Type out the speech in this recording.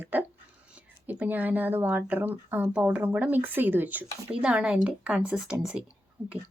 ഇപ്പം ഞാനത് വാട്ടറും പൗഡറും കൂടെ മിക്സ് ചെയ്ത് വെച്ചു. അപ്പോൾ ഇതാണ് അതിന്റെ കൺസിസ്റ്റൻസി. ഓക്കെ.